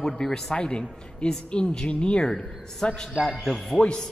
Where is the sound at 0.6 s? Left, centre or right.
Left.